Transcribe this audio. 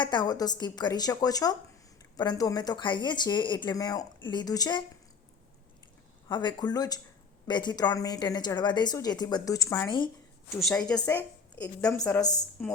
ખાતા હો તો સ્કીપ કરી શકો છો, પરંતુ અમે તો ખાઈએ છીએ એટલે મેં લીધું છે. હવે ખુલ્લું જ 2થી 3 મિનિટ એને ચડવા દઈશું, જેથી બધું જ પાણી ચૂસાઈ જશે. એકદમ સરસ.